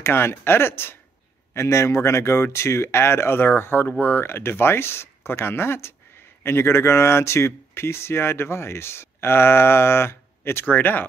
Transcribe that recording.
Click on Edit, and then we're going to go to Add Other Hardware Device. Click on that, and you're going to go down to PCI device. It's grayed out.